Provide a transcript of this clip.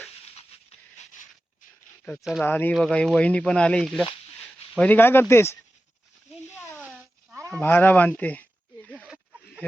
तर चला, आणि बघा, ही वहिनी पण आले इकडं. वहिनी, काय करतेस? भारा बांधते.